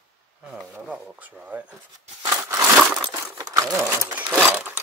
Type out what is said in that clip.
Oh, now that looks right. Oh, there's a shark.